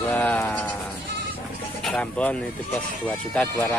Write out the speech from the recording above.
Wah, Rambon itu bos 2.200.000.